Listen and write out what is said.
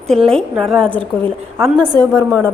தில்லை நடராஜர் கோவில். அந்த சிவபெருமானை.